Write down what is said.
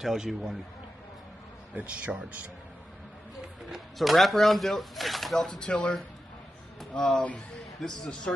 Tells you when it's charged. So wraparound Delta tiller. This is a